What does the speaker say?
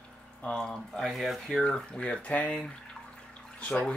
I have here, we have Tang. So we